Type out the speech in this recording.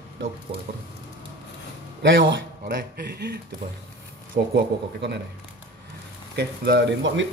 Đâu của con đây rồi, nó đây. Tuyệt vời. Của cái con này này. Ok, giờ đến bọn mít.